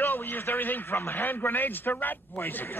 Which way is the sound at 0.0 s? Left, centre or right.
Left.